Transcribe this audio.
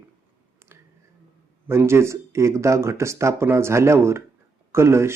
म्हणजेच एकदा घटस्थापना झाल्यावर कलश.